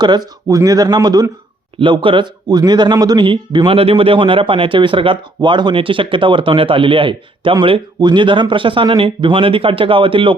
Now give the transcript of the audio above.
लवकरच उजनी धरणामधूनही भीमा नदीमध्ये होणाऱ्या पाण्याच्या विसर्गात वाढ होण्याची शक्यता वर्तवण्यात आलेली आहे. त्यामुळे उजनी धरण प्रशासनाने भीमा नदीकाठच्या गावातील.